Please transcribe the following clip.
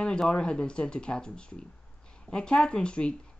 And her daughter had been sent to Catherine Street. At Catherine Street,